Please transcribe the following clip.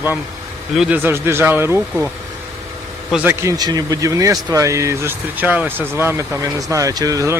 Вам люди завжди жали руку по закінченню будівництва і зустрічалися з вами там, я не знаю, через